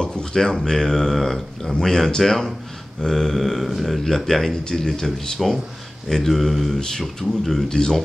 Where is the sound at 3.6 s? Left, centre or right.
Centre.